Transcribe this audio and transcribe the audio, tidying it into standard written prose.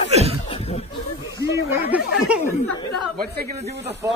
He wanted the phone. What's he gonna do with the phone?